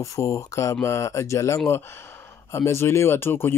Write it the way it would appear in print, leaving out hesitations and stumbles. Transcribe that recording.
Kama Jalango amezuiliwa tu.